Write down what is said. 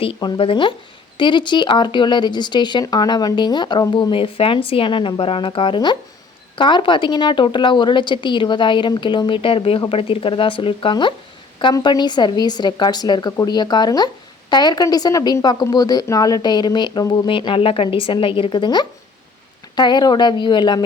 9ங்க. Trichy ஆர்டிஓவில் registration ஆன வண்டிங்க. ரொம்பவுமே ஃபேன்சியான நம்பரான காருங்க. கார் பார்த்தீங்கன்னா டோட்டலாக 1,20,000 கிலோமீட்டர் உபயோகப்படுத்தியிருக்கிறதா சொல்லியிருக்காங்க. கம்பெனி சர்வீஸ் ரெக்கார்ட்ஸில் இருக்கக்கூடிய காருங்க. டயர் கண்டிஷன் அப்படின்னு பார்க்கும்போது நாலு டயருமே ரொம்பவுமே நல்ல கண்டிஷனில் இருக்குதுங்க. டயரோட வியூ எல்லாமே.